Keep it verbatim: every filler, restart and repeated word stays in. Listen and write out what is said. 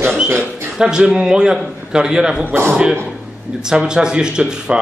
Zawsze. Także moja kariera właściwie cały czas jeszcze trwa.